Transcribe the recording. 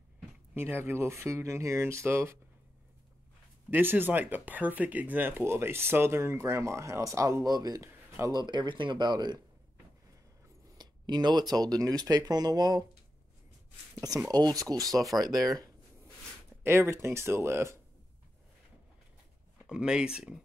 You'd have your little food in here and stuff. This is like the perfect example of a southern grandma house. I love it. I love everything about it. You know it's old. The newspaper on the wall. That's some old school stuff right there. Everything's still left. Amazing.